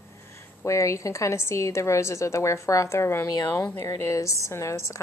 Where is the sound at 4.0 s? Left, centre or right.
Left.